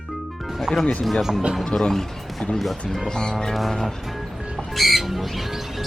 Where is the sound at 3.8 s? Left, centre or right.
Centre.